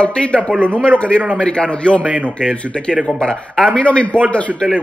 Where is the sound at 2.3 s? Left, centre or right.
Left.